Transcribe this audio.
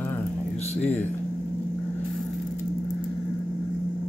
You see it.